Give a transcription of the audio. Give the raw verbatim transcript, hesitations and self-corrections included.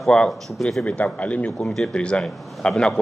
Fois sous-préfet bɛ taa, ale min ye comité président ye, a bɛna.